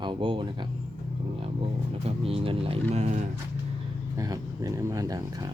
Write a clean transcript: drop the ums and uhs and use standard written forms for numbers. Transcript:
อัลโบนะครับตรงนี้อัลโบแล้วก็มีเงินไหลมานะครับเงินไหลมาด่างขาว